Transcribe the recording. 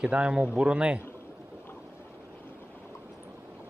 Кидаємо в буруни.